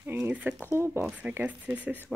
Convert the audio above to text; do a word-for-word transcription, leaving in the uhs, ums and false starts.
And it's a cool box. I guess this is what.